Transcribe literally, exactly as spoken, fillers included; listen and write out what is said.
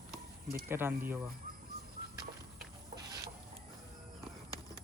দেখতে টান দিও বা।